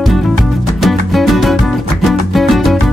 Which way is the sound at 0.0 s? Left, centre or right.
Centre.